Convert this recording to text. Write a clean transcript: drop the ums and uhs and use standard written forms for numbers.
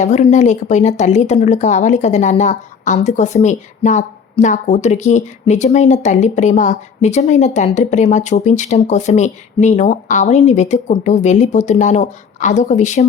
ఎవరున్నా లేకపోయినా తల్లిదండ్రులు కావాలి కదా నాన్న. అందుకోసమే నా కూతురికి నిజమైన తల్లి ప్రేమ, నిజమైన తండ్రి ప్రేమ చూపించటం కోసమే నేను అవనిని వెతుక్కుంటూ వెళ్ళిపోతున్నాను. అదొక విషయం.